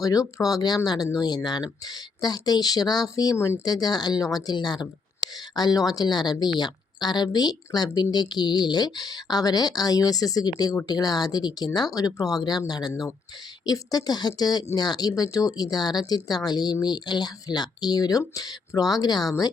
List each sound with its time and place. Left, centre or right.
0.0 s speech: left
3.3 s speech: left
3.6 s speech: left